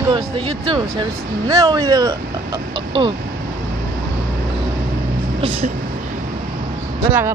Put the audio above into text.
Amigos de YouTube, se nuevo video. De la.